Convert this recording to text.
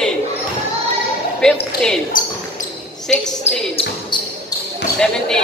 15, 16, 17.